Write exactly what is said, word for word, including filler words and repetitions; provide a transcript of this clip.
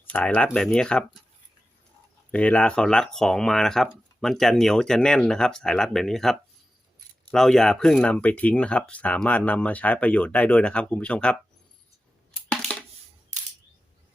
สายรัดแบบนี้ครับ เวลาเขารัดของมานะครับ มันจะเหนียวจะแน่นนะครับ สายรัดแบบนี้ครับ เราอย่าเพิ่งนำไปทิ้งนะครับ สามารถนำมาใช้ประโยชน์ได้ด้วยนะครับ คุณผู้ชมครับ